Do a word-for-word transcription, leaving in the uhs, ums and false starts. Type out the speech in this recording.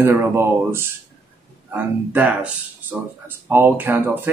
Miserables, and death. So that's all kinds of things.